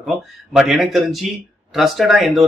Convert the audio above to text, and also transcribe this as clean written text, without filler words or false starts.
இருக்கும். பட் எனக்கு தெரிஞ்சு ட்ரஸ்டடா எந்த ஒரு